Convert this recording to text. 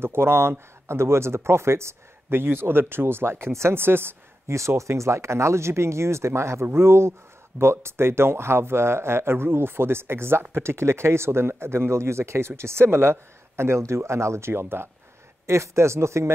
The Quran and the words of the prophets, they use other tools like consensus. You saw things like analogy being used. They might have a rule, but they don't have a rule for this exact particular case. So then they'll use a case which is similar and they'll do analogy on that. If there's nothing